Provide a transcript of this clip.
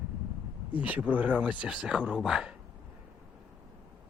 Інші програми — це все хвороба.